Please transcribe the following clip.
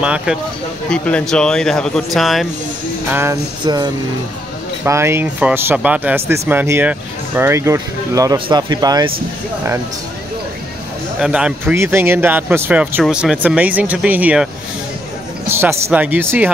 Market, people enjoy, they have a good time, and buying for Shabbat, as this man here, very good, a lot of stuff he buys, and I'm breathing in the atmosphere of Jerusalem. It's amazing to be here. It's just like you see.